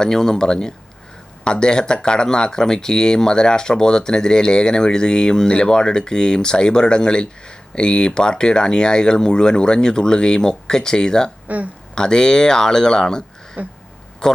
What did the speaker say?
പറഞ്ഞു എന്നും പറഞ്ഞ് അദ്ദേഹത്തെ കടന്നാക്രമിക്കുകയും മതരാഷ്ട്രബോധത്തിനെതിരെ ലേഖനം എഴുതുകയും നിലപാടെടുക്കുകയും സൈബറിടങ്ങളിൽ ഈ പാർട്ടിയുടെ അനുയായികൾ മുഴുവൻ ഉറഞ്ഞു തുള്ളുകയും ഒക്കെ ചെയ്ത അതേ ആളുകളാണ്.